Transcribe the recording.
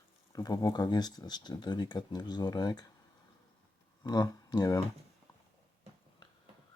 Tu po bokach jest też delikatny wzorek. No, nie wiem.